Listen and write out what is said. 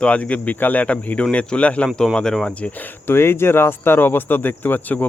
তো আজকে বিকালে একটা ভিডিও নিয়ে চলে আসলাম তোমাদের মাঝে। তো এই যে রাস্তার অবস্থা দেখতে পাচ্ছ গো।